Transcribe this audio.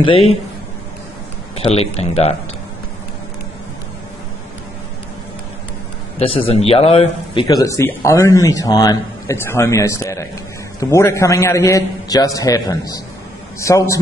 The collecting duct. This is in yellow because it's the only time it's homeostatic. The water coming out of here just happens. Salts.